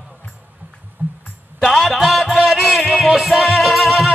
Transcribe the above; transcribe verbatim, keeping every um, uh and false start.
Data Karim.